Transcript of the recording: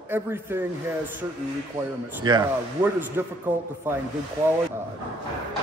Everything has certain requirements. Yeah. Wood is difficult to find good quality.